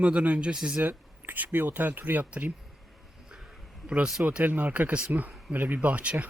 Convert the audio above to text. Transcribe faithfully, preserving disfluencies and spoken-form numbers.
Uyumadan önce size küçük bir otel turu yaptırayım. Burası otelin arka kısmı. Böyle bir bahçe.